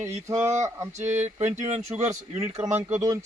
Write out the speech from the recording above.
इथं आमचे 21 sugars unit क्रमांक 2.